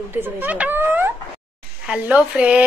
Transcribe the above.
উঠেছে। Hello friend.